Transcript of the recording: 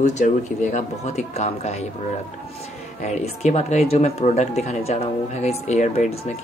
Use ज़रूर कीजिएगा, बहुत ही काम का है ये प्रोडक्ट। एंड इसके बाद गाइस जो मैं प्रोडक्ट दिखाने जा रहा हूँ वो है गाइस एयरबेड, जिसमें।